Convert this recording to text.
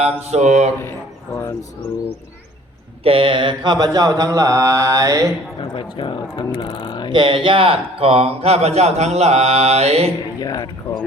มสุข และความสุข แก่ข้าพเจ้าทั้งหลาย ข้าพเจ้าทั้งหลาย แก่ญาติของข้าพเจ้าทั้งหลาย แก่ญาติของ